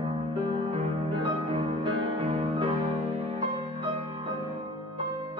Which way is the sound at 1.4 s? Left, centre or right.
Centre.